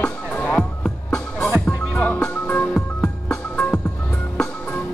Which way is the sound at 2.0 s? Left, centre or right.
Centre.